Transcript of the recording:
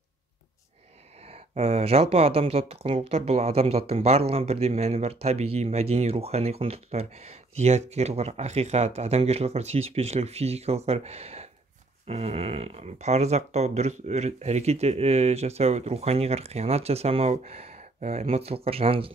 Жалпы адамзаттық құндылықтар — бұл адамзаттың барлығына бірдей мәні бар табиғи, мәдени, рухани құндылықтар. Зияткерлік — ақиқат, адамгершілік — сүйіспеншілік, физикалық — парыз ақтау, дұрыс әрекет жасау, рухани — қиянат жасамау, эмоциялық — жан.